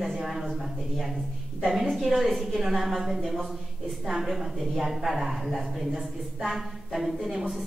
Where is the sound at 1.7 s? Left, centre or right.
Centre.